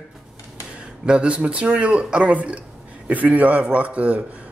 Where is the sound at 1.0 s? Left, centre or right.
Centre.